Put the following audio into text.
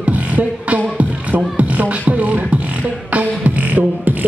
Ding, dong, dong, dong, dong, ding, dong, dong.